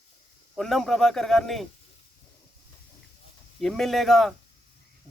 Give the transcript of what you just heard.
పొన్నం ప్రభాకర్ గారిని ఎమ్మెల్యేగా.